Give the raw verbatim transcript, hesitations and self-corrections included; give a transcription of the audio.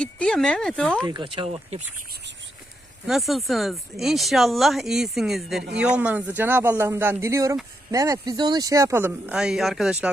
Gitti ya Mehmet o. Kaçağı. Nasılsınız? İnşallah iyisinizdir. İyi olmanızı Cenab-ı Allah'ımdan diliyorum. Mehmet, biz onu şey yapalım. Ay arkadaşlar.